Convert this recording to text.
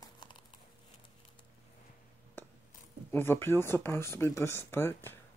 Was the peel supposed to be this thick?